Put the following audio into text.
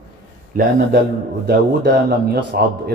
لأن داود لم يصعد.